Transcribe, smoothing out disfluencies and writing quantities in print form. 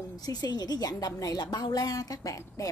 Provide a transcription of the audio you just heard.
CC những cái dạng đầm này là bao la các bạn, đẹp.